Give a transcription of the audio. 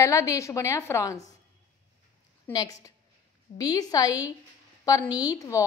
پہلا دیش بنیا France. Next, B Sai Praneeth.